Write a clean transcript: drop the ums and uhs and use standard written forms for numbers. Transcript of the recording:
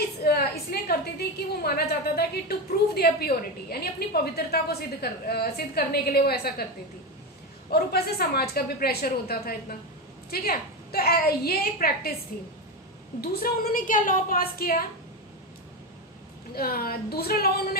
इसलिए करती थी कि वो माना जाता था कि to prove their purity, यानी अपनी पवित्रता को सिद्ध करने के लिए वो ऐसा करती थी। और ऊपर से समाज का भी प्रेशर होता था इतना, ठीक है। तो ये एक प्रैक्टिस थी। दूसरा उन्होंने क्या लॉ पास किया, दूसरा लॉ उन्होंने